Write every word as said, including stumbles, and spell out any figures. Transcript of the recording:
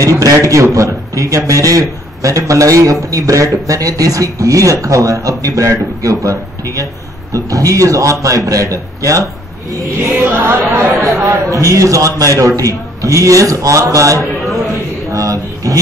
मेरी ब्रेड के ऊपर, ठीक है। मेरे मैंने मलाई अपनी ब्रेड, मैंने देसी घी रखा हुआ है अपनी ब्रेड के ऊपर, ठीक है। तो ghee is on my bread। क्या? Ghee is on my roti। Ghee is on my ghee।